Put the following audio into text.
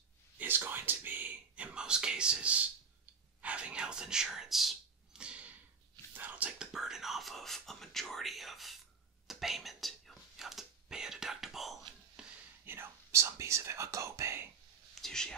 is going to be, in most cases, having health insurance. That'll take the burden off of a majority of the payment. You'll have to pay a deductible and, you know, some piece of it, a copay. It's usually.